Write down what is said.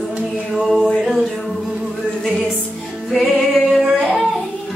You will do this very.